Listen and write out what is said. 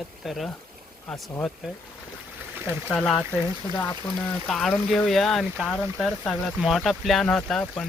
तर असं होतं. तर चला, आता हे सुद्धा आपण काढून घेऊया. आणि कारण तर सगळ्यात मोठा प्लॅन होता, पण.